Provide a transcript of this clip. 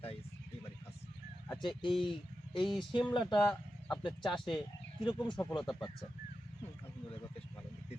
তাই এইবারই ফার্স্ট। আচ্ছা, এই এই শিমলাটা আপনার চাষে কিরকম সফলতা পাচ্ছেন? আলহামদুলিল্লাহ, যথেষ্ট ভালো। দেখতে।